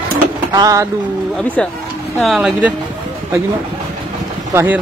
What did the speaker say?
Aduh, habis ya? Nah, lagi deh. Lagi, Mak. Terakhir.